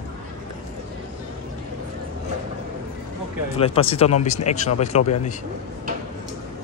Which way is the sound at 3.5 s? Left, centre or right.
Centre.